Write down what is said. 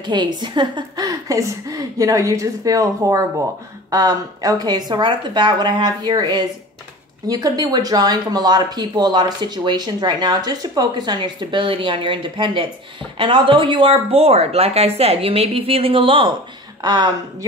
Case. Is, you know, you just feel horrible. Okay, so right off the bat, what I have here is you could be withdrawing from a lot of people, a lot of situations right now, just to focus on your stability, on your independence. And although you are bored, like I said, you may be feeling alone.